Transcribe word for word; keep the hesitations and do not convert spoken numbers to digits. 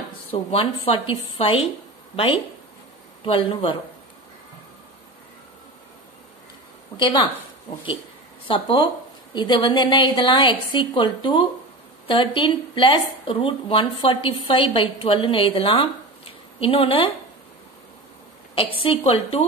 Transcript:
So one forty five by டுவெல்னு வரும். ஓகேவா? Okay. So அப்போ இது வந்து என்ன எழுதலாம்? X equal to thirteen plus root one forty five by டுவெல்னு எழுதலாம். இன்னொன்று X equal to.